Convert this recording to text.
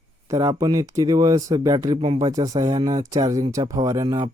तर आपण इतके दिवस बॅटरी पंपाच्या सहाय्यानं, चार्जिंगच्या फवाऱ्यानं.